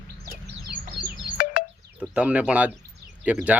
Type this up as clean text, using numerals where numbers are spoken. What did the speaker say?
તો તમને પણ આજ એક.